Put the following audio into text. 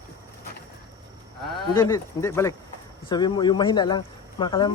Hindi, balik. Sabi mo, yung mahina lang, makalam.